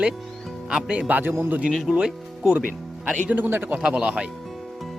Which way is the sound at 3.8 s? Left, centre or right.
Centre.